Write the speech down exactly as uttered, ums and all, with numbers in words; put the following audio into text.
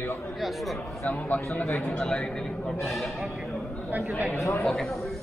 Yeah, sure. നമ്മൾ ഭക്ഷണം കഴിച്ചു, നല്ല രീതിയിൽ, കുഴപ്പമില്ല. Thank you, thank you. Okay.